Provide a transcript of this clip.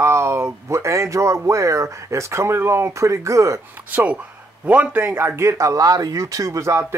With Android Wear, it's coming along pretty good. So one thing I get a lot of YouTubers out there.